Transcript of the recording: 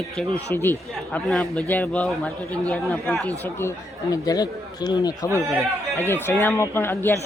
ખેડૂત સુધી આપણા બજાર ભાવ માર્કેટિંગ યાર્ડના પહોંચી શકે અને દરેક ખેડૂતને ખબર પડે. આજે ચણામાં પણ 11.